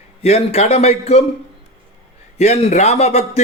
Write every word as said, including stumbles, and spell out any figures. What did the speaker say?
என் கடமைக்கும் என் ராமபக்தி.